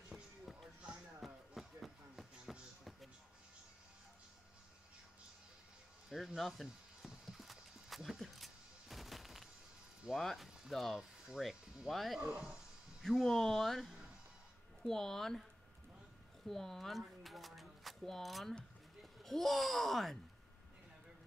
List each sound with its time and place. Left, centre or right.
0.1 s music: centre
1.2 s a sound: centre
6.1 s horse: centre
10.1 s speech: centre
11.0 s music: centre
11.9 s speech: centre
12.2 s speech: centre
13.0 s speech: centre
16.4 s a sound: centre
19.2 s speech: centre